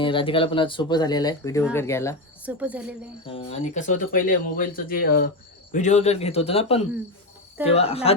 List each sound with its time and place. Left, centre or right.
0.0 s speech: centre
2.4 s a woman's voice: centre
3.2 s speech: left